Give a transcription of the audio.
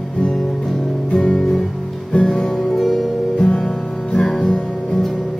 (no speech)